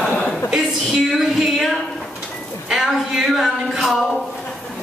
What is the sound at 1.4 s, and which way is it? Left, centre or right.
A woman's voice, centre.